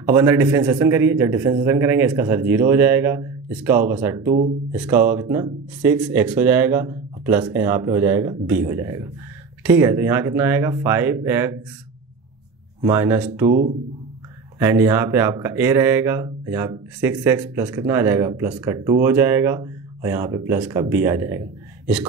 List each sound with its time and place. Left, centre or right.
0.1 s speech: centre
4.3 s speech: centre
4.7 s speech: centre
12.8 s speech: centre
14.6 s speech: centre